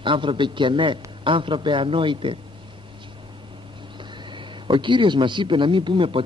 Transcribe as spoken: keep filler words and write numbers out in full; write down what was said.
άνθρωπε κενέ, άνθρωπε ανόητε. Ο Κύριος μας είπε να μην πούμε ποτέ.